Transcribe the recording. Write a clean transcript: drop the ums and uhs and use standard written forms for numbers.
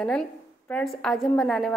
Channel. Friends, आज हम बनाने वाले।